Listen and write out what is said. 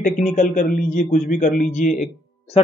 Technical कर लीजिए, कुछ भी कर लीजिए, एक।